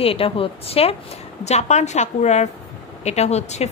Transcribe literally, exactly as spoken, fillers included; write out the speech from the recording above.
এটা হচ্ছে জাপান সাকুরার, এটা হচ্ছে।